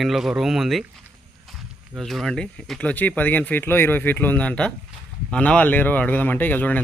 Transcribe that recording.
ఇంట్లో ఒక రూమ్ ఉంది. ఇక చూడండి, ఇట్లా వచ్చి 15 ఫీట్లో 20 ఫీట్లు ఉందంట. అన్న వాళ్ళు లేరు అడుగుదామంటే. ఇక చూడండి.